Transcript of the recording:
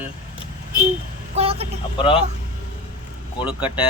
அப்புறம் கொழுக்கட்டை.